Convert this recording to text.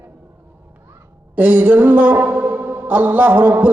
এই জন্য আল্লাহ রব্বুল।